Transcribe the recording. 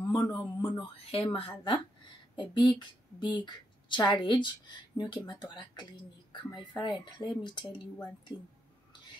Mũno mũno he mahatha, a big big challenge nĩ ũkĩmatwara clinic. My friend, let me tell you one thing.